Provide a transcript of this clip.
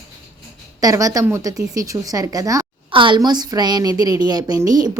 తర్వాత మూత తీసి చూసారు కదా, ఆల్మోస్ట్ ఫ్రై అనేది రెడీ అయిపోయింది. ఇప్పుడు.